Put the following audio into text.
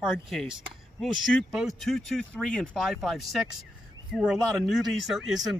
Hardcase. We'll shoot both 223 and 5.56. For a lot of newbies, there isn't